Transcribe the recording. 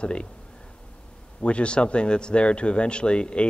Which is something that's there to eventually aid.